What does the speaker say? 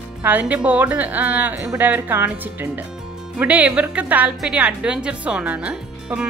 അതിന്റെ ബോർഡ് ഇവിടെ അവർ കാണിച്ചിട്ടുണ്ട്. ഇവിടെ ഇവർക്ക് താല്പര്യം അഡ്വഞ്ചർ സോണാണ്. അപ്പം